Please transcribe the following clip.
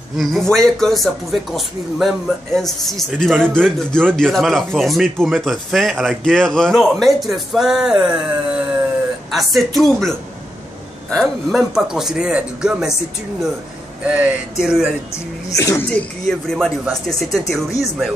Vous voyez que ça pouvait construire même un système. Il dit, mais lui donner directement la formule pour mettre fin à la guerre. Non, mettre fin à ces troubles. Hein, même pas considéré la guerre, mais c'est une terrorisme qui est vraiment dévastée. C'est un terrorisme.